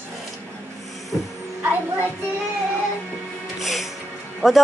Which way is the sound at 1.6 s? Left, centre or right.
Right.